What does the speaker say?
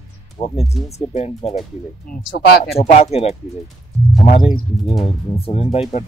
वो अपने जीन्स के पैंट में रखी रही, छुपा के रखी रही। हमारे सुरेंद्र भाई।